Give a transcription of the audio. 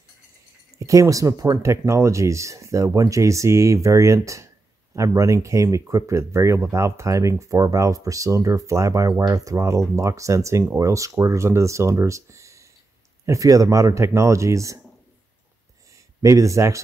It came with some important technologies. The 1JZ variant I'm running came equipped with variable valve timing, 4 valves per cylinder, fly-by-wire throttle, knock sensing, oil squirters under the cylinders, and a few other modern technologies. Maybe this is actually